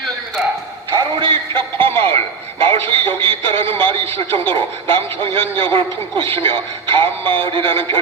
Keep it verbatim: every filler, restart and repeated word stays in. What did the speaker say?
입니다. 다로리 벽화마을, 마을 속에 여기 있다라는 말이 있을 정도로 남성현역을 품고 있으며 감마을이라는 별.